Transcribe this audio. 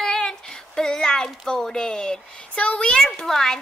Blindfolded. So we are blind.